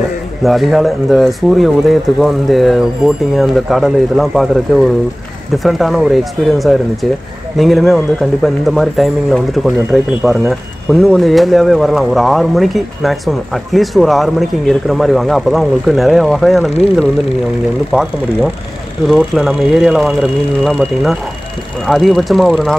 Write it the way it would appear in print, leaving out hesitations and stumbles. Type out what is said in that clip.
இந்த அதிகாலை இந்த சூரிய உதயத்துக்கும் இந்த போட்டிங்கு அந்த கடல் இதெல்லாம் பார்க்குறதுக்கே ஒரு டிஃப்ரெண்ட்டான ஒரு எக்ஸ்பீரியன்ஸாக இருந்துச்சு. நீங்களுமே வந்து கண்டிப்பாக இந்த மாதிரி டைமிங்கில் வந்துட்டு கொஞ்சம் ட்ரை பண்ணி பாருங்கள். இன்னும் கொஞ்சம் ஏர்லியாகவே வரலாம். ஒரு 6 மணிக்கு maximum, at least ஒரு 6 மணிக்கு இங்கே இருக்கிற மாதிரி வாங்க. அப்போ தான் உங்களுக்கு நிறைய வகையான மீன்கள் வந்து நீங்கள் இங்கே வந்து பார்க்க முடியும். ரோட்டில் நம்ம ஏரியாவில் வாங்குகிற மீன்லாம் பார்த்திங்கன்னா அதிகபட்சமாக ஒரு 4.